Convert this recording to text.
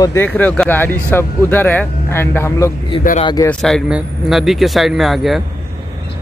तो देख रहे हो गाड़ी सब उधर है एंड हम लोग इधर आ गए साइड में, नदी के साइड में आ गए।